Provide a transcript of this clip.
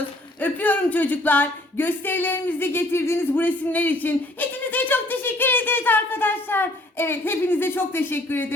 Öpüyorum çocuklar. Gösterilerimizde getirdiğiniz bu resimler için hepinize çok teşekkür ederiz arkadaşlar. Evet, hepinize çok teşekkür ederim.